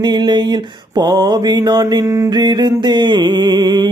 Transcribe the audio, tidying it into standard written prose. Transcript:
நிலையில் பாவி நான் நின்றிருந்தேன்.